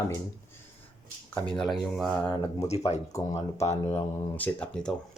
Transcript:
Namin. Kami na lang yung nag-modified kung ano paano ang setup nito.